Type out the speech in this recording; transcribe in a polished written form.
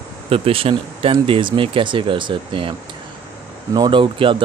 Preparation 10 days में कैसे कर सकते हैं। नो डाउट कि आप।